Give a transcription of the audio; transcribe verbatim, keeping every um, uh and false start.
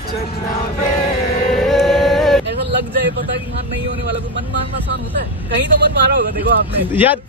ऐसा लग जाए पता कि हाँ नहीं होने वाला, तो मन मारना आसान होता है। कहीं तो मन मारा होगा देखो आपने। यार।